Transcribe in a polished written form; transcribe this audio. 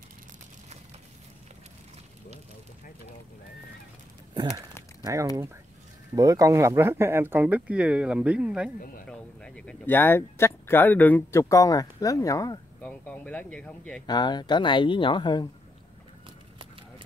Nãy con bữa con làm rớt, con đứt với làm biến đấy. Đúng rồi. Dạ chắc cỡ đường chục con à, lớn nhỏ. Con bị lớn vậy không gì? À, cỡ này với nhỏ hơn.